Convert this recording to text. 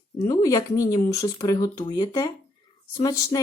Ну, як мінімум, щось приготуєте смачне.